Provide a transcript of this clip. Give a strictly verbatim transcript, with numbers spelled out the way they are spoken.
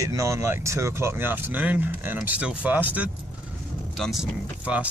Getting on like two o'clock in the afternoon and I'm still fasted. Done some fast.